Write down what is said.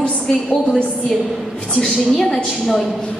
Курской области в тишине ночной.